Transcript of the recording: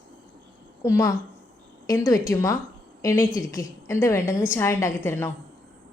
ഉമ്മ, എന്ത് പറ്റി ഉമ്മ? എണീറ്റിരിക്ക്. എന്താ വേണ്ടെങ്കിൽ ചായ ഉണ്ടാക്കി തരണോ?